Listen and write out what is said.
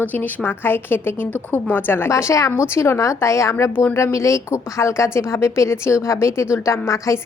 জিনিস মাখায় খেতে কিন্তু খুব মজা লাগে। বাসায় আম্মু ছিল না, তাই আমরা বোনরা মিলেই খুব হালকা যেভাবে পেরেছি ওইভাবেই তেঁতুলটা মাখাইছি।